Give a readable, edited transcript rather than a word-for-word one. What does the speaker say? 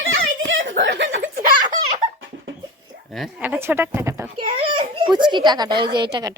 হ্যাঁ? একটা ছোট একটা কাটো, পুচকি টাকাটা, ওই যে এই টাকাটা।